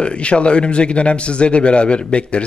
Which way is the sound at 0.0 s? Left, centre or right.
Left.